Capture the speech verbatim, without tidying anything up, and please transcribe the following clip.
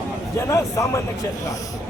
ಜನ ಸಾಮಾನ್ಯ ಕ್ಷೇತ್ರ.